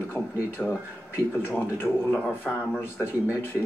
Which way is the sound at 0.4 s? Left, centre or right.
Left.